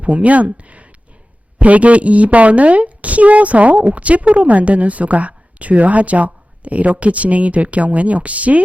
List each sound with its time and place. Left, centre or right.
0.0 s a woman's voice: right